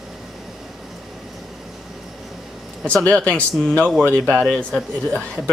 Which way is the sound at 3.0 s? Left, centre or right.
Centre.